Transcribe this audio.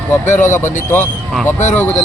ಬೊಬ್ಬೆ ರೋಗ ಬಂದಿತ್ತು. ಬೊಬ್ಬೆ ರೋಗದಲ್ಲಿ.